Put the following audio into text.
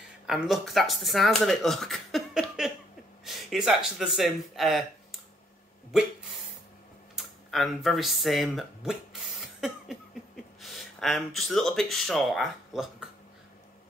And look, that's the size of it, look. It's actually the same width and very same width. Just a little bit shorter, look.